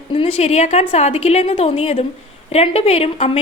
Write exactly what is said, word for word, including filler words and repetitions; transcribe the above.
നിന്ന് ശരിയാക്കാൻ സാധിക്കില്ലെന്ന് തോന്നിയതും രണ്ടുപേരും അമ്മ.